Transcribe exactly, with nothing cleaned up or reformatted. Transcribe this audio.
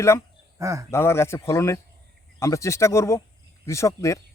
দিলাম হ্যাঁ। দাদার গাছে ফলনের। আমরা চেষ্টা করব কৃষকদের।